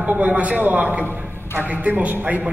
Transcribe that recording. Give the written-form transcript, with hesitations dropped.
Un poco demasiado a que estemos ahí.